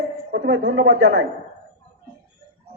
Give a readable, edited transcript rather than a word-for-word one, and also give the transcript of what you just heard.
প্রথমে ধন্যবাদ জানাই।